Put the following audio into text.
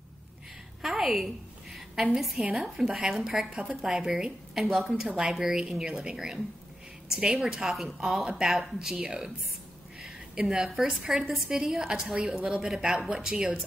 Hi, I'm Miss Hannah from the Highland Park Public Library, and welcome to Library in Your Living Room. Today we're talking all about geodes. In the first part of this video, I'll tell you a little bit about what geodes